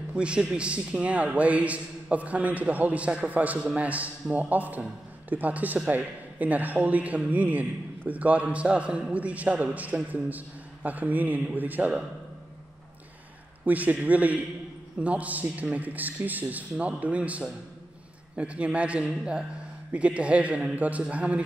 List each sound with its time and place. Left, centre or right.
0.1 s a man's voice: centre
13.7 s a man's voice: centre